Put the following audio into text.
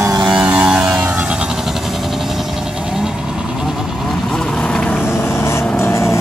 (no speech)